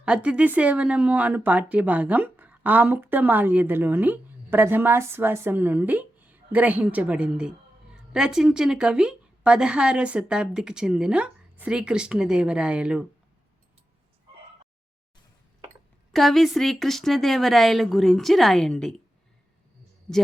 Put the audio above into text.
అతిథి సేవనము అను పాఠ్యభాగం ఆముక్తమాల్యదలోని ప్రథమాశ్వాసం నుండి గ్రహించబడింది. రచించిన కవి 16వ శతాబ్దికి చెందిన శ్రీకృష్ణదేవరాయలు. కవి శ్రీకృష్ణదేవరాయల గురించి రాయండి.